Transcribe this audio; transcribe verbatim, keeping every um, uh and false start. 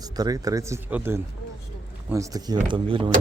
три тридцять один. Ось такий автомобіль.